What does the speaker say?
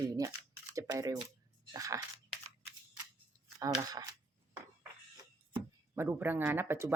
เนี่ยจะไปเร็วนะคะ เอาละค่ะ มาดูพลังงานณปัจจุบัน